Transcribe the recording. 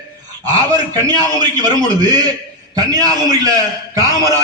அவர் கன்னியாகுமரிக்கு வரும் பொழுது கன்னியாகுமரியில காமராஜ்.